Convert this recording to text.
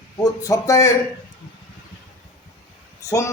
সপ্তাহের সোমবার।